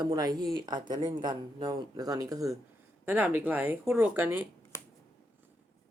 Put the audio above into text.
ซามูไรที่อาจจะเล่นกันแล้วในตอนนี้ก็คือระดับเหล็กไหลคุโรกาเนะ